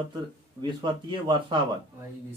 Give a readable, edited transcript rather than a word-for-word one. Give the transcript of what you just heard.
विषुवतीय वर्षावन।